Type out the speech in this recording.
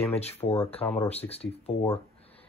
Image for a Commodore 64.